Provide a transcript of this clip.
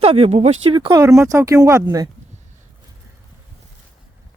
Zostawię, bo właściwie kolor ma całkiem ładny.